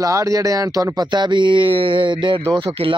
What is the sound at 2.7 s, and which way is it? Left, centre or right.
Speech, right.